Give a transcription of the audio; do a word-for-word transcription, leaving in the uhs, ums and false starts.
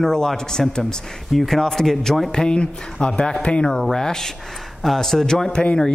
Neurologic symptoms. You can often get joint pain, uh, back pain, or a rash. Uh, so the joint pain are